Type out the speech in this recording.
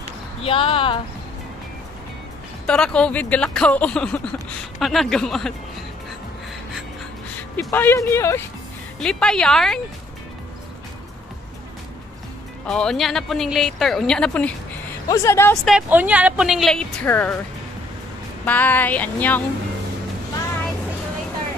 Yeah. Tora COVID galakaw. Ana gamas. Lipaya niya oy. Lipay yarn. Oh, unya na po ning later. Unya na po ning. Unsa daw step? Unya na po ning later. Bye, anyong. Bye, see you later.